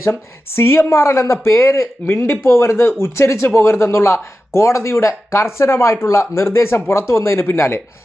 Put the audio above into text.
CMRL എന്ന പേര് മിണ്ടിപ്പോവരുത്, ഉച്ചരിച്ചു പോകരുതെന്നുള്ള കോടതിയുടെ കർശനമായിട്ടുള്ള നിർദ്ദേശം പുറത്തു വന്നതിന് പിന്നാലെ.